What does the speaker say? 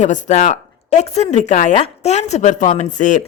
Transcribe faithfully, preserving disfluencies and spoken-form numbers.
അവസ്ഥ. എക്സെൻട്രിക്കായ dance performance.